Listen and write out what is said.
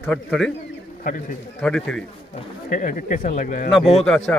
33। 33। कैसा लग रहा है? ना, बहुत अच्छा।